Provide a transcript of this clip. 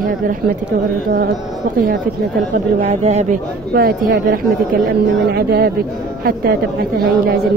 برحمتك ورضاك، وقها فتنة القبر وعذابه، وآتها برحمتك الأمن من عذابك حتى تبعثها إلى جنة.